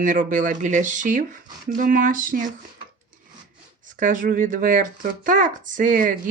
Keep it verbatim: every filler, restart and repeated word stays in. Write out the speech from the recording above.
Не робила біляшів домашніх, скажу відверто. Так, це.